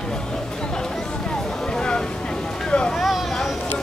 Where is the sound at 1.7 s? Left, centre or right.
Centre.